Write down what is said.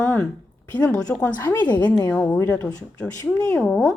B는 무조건 3이 되겠네요. 오히려 더 좀 쉽네요.